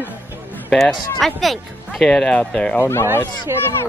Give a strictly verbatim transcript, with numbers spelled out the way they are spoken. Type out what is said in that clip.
Best I think. Kid out there. Oh no, it's